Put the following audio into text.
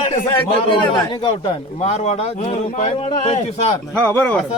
मारवाडा आणि गावठाण, मारवाडा 0.25 R. हा, बरोबर.